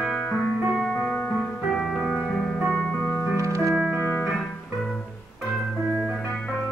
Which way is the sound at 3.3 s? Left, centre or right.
Right.